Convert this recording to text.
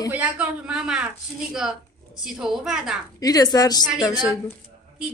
回家告诉妈妈是那个洗头发的。 ایره سرش. 家里的。